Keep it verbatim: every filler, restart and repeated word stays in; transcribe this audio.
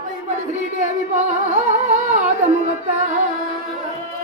పడి శ్రీదేవి పాదములత.